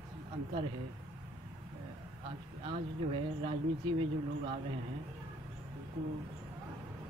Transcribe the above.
अंतर है। आज जो है राजनीति में जो लोग आ रहे हैं उनको।